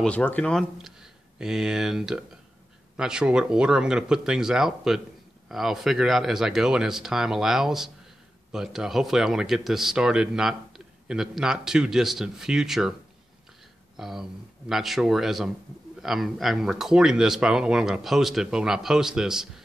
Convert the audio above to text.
Was working on, and I'm not sure what order I'm going to put things out, but I'll figure it out as I go and as time allows. But hopefully I want to get this started not in the not too distant future. Not sure as I'm recording this, but I don't know when I'm going to post it. But when I post this,